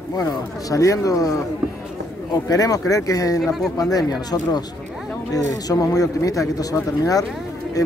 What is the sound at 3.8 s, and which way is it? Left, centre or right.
Speech, left.